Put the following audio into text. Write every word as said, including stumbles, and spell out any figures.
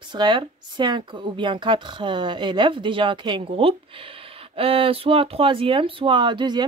صغير cinq ou bien quatre élèves, déjà كاين groupe, soit troisième soit deuxième.